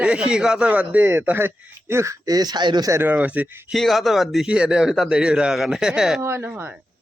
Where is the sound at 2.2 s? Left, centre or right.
Right.